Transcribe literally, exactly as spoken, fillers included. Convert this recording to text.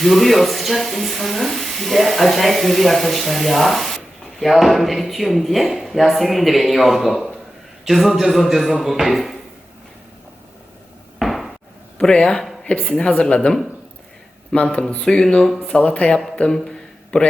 Yoruyor sıcak insanı, bir de acayip yoruyor arkadaşlar ya. Yağlarımı eritiyorum diye Yasemin de beni yordu. Cızıl cızıl cızıl bugün. Buraya hepsini hazırladım. Mantımın suyunu, salata yaptım. Buraya